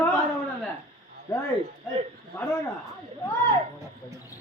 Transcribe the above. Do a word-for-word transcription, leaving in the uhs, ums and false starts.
பாரு அவனவ. டேய், வராங்க.